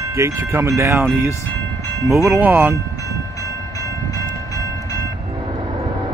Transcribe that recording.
Gates are coming down. He's moving along.